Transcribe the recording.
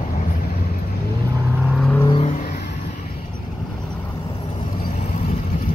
(no speech)